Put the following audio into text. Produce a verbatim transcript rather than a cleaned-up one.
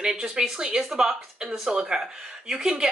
And it just basically is the box and the silica. You can get